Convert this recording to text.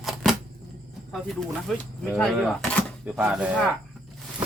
เท่าที่ดูนะ เฮ้ย ไม่ใช่ด้วยว่ะ เสื้อผ้าเลย เสื้อผ้า